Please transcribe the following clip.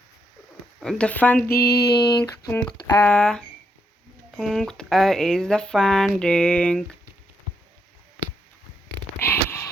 Defending, punkt E. Punkt E is defending.